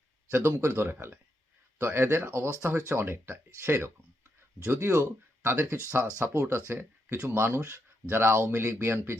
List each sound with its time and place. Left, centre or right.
0.3 s speech: right